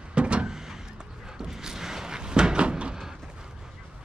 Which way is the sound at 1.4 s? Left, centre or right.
Centre.